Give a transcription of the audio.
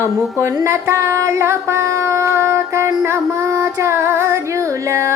అమ్ముకొన్న తాళ్ళపాకన్నమాచార్యుల.